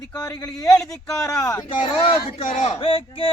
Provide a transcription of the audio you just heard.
ಅಧಿಕಾರಿಗಳಿಗೆ ಹೇಳಿ ಧಿಕ್ಕಾರ. ಧಿಕ್ಕಾರ, ಧಿಕ್ಕಾರ. ಬೇಕೇ.